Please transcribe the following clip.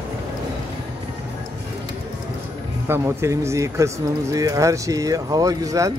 Tam otelimiz iyi, kasinomuz iyi, her şey iyi, hava güzel.